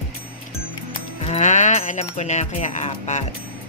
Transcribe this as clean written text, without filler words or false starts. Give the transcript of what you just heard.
Ah, alam ko na kaya apat.